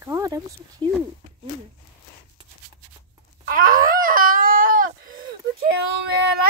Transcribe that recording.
God, I'm so cute. Ah! Okay, oh man, I